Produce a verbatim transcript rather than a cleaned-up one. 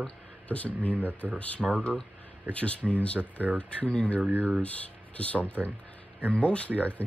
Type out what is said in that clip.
Doesn't mean that they're smarter. It just means that they're tuning their ears to something. And mostly, I think,